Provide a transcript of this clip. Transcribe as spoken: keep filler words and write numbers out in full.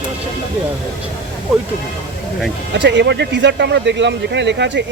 সেগুলো দেওয়া হয়েছে, ওইটুকু। Thank you. আচ্ছা, এবার যে টিজারটা আমরা দেখলাম, যেখানে লেখা আছে।